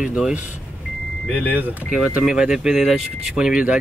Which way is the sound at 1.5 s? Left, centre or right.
Right.